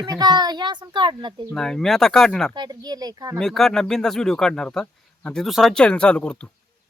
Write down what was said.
मी का हे असून काढणार ते. नाही, मी आता काढणार. काहीतरी गेलंय खाना. मी काढणार, बिंदास व्हिडिओ काढणार आता आणि ते दुसरा चॅनल चालू करतो.